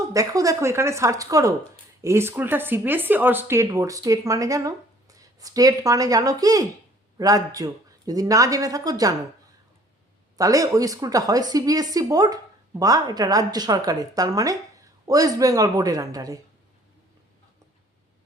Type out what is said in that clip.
দেখো দেখো, এখানে সার্চ করো, এই স্কুলটা CBSE or state board. State মানে জানো? স্টেট মানে জানো কি? রাজ্য। যদি না জেনে থাকো জানো। তাহলে ওই স্কুলটা হয় সিবিএসই বোর্ড বা এটা রাজ্য সরকারের, তার মানে ওয়েস্ট বেঙ্গল বোর্ডের আন্ডারে।